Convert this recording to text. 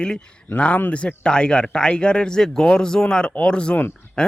নাম দিছে টাইগার। টাইগারের যে গর্জন আর অর্জন,